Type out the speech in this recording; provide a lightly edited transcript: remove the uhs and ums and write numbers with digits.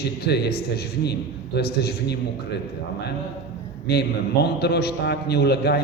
Ty jesteś w Nim, to jesteś w Nim ukryty. Amen. Miejmy mądrość, tak, nie ulegajmy.